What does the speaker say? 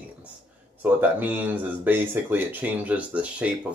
So what that means is basically it changes the shape of